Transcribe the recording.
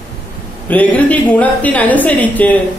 പ്രകൃതി ഗുണത്തിനനുസരിച്ച്.